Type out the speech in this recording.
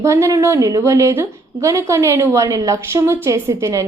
నిబంధనలో నిలువలేదు గనుక నేను వారిని లక్ష్యము చేసి తినని.